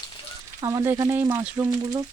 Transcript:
আমাদের এখানে এই মাশরুমগুলো।